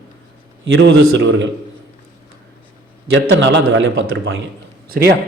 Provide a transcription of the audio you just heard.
20 சிறுவர்கள் எத்தனை நாளாக அந்த வேலையை பார்த்துருப்பாங்க? சரியா?